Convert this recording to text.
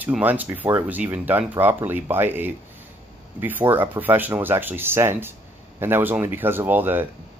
2 months before it was even done properly before a professional was actually sent, and that was only because of all the